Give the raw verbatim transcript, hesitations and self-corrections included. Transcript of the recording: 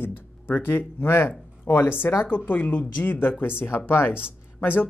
Porque, não é? Olha, será que eu estou iludida com esse rapaz? Mas eu